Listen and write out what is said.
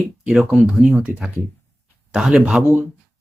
এরকম ধনী হতে থাকে। তাহলে ভাবুন।